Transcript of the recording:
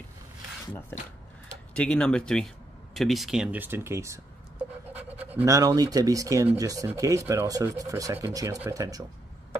Nothing. Ticket number 3, to be scanned just in case. Not only to be scanned just in case, but also for second chance potential.